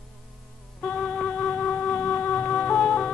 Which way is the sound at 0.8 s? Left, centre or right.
Centre.